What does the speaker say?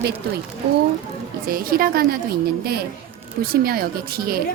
알파벳도 있고 이제 히라가나도 있는데 보시면 여기 뒤에